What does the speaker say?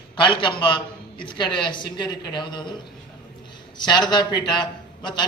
ಕಾಳಿಕಾಂಬ, ಇದ್ ಕಡೆ ಸಿಂಗೇರಿ ಕಡೆ ಯಾವುದಾದ್ರು ಶಾರದಾ ಪೀಠ ಮತ್ತು.